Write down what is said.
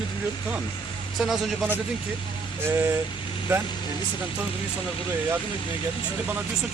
Dinliyorum, tamam mı? Sen az önce bana dedin ki ben liseden tanıdığım insanlar buraya yardım etmeye geldim. Şimdi bana diyorsun.